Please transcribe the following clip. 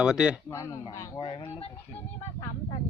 ว่าติ หว่านบางๆ อ้อยมันก็ขึ้น มีมาสามสัน